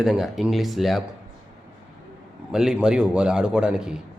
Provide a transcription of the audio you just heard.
విధంగా English lab, మళ్ళీ మరియు వారు ఆడుకోవడానికి.